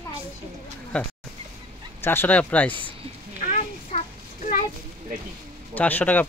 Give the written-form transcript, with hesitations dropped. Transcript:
400 টাকা প্রাইস, 400 টাকা।